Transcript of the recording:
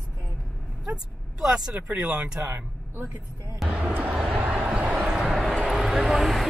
Dead. That's lasted a pretty long time. Look, it's dead. We're going to